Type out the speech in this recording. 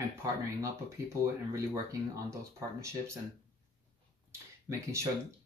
And partnering up with people and really working on those partnerships and making sure.